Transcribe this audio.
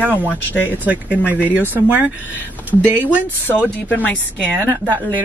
Haven't watched it, it's like in my video somewhere. They went so deep in my skin that literally